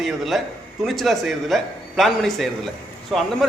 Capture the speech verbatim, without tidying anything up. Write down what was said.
செய்கிறதில்ல, துணிச்சலாக செய்கிறதில்ல, பிளான் பண்ணி செய்கிறதில்ல. ஸோ அந்த மாதிரி.